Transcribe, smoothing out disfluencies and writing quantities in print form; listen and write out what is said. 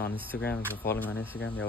On Instagram, if you follow me on Instagram, y'all.